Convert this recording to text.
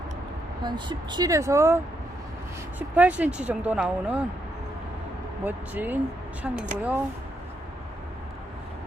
한 17에서 18cm 정도 나오는 멋진 창이고요.